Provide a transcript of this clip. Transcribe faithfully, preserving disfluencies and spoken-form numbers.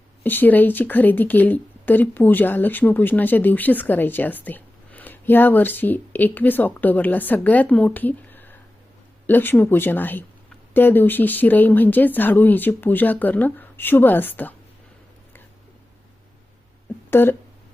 शिराईची खरेदी केली तरी पूजा लक्ष्मीपूजनाच्या दिवशीच करायची असते. ह्या वर्षी एकवीस ऑक्टोबरला सगळ्यात मोठी लक्ष्मीपूजन आहे. त्या दिवशी शिराई म्हणजे झाडू हिची पूजा करणं शुभ असतं. तर.